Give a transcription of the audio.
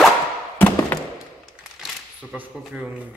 Su kažkokiu.